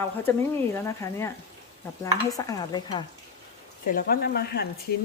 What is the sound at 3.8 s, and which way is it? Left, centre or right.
Speech, left.